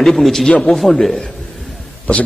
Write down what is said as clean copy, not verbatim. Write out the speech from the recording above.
Pou nou etidye an pwofondè. Paske.